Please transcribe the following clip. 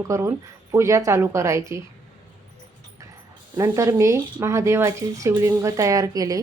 करून पूजा चालू करायची. नंतर मी महादेवाचे शिवलिंग तयार केले.